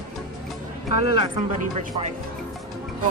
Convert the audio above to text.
I look like somebody's rich wife.